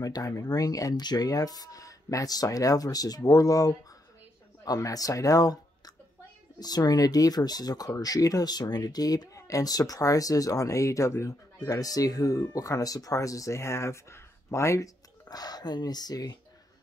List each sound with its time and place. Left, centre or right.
0.0 s speech: left
15.2 s speech: left